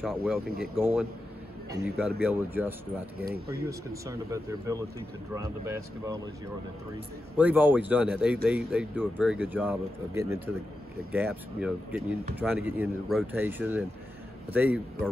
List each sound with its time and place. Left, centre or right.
0.0 s speech: centre
3.2 s speech: right
3.6 s speech: centre
7.3 s speech: centre